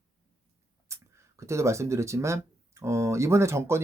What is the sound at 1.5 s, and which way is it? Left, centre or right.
Speech, right.